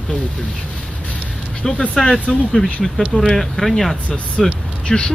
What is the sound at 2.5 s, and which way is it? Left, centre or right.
Speech, centre.